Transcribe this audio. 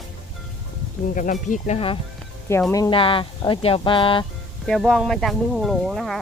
กินกับน้ำพริกนะคะแจ่วแมงดา เออแจ่วปลาแจ่วบองมาจากบึงหงหลงนะคะ